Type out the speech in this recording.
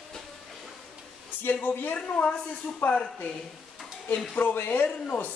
Si el gobierno hace su parte en proveernos